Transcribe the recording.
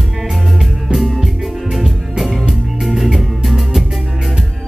(no speech)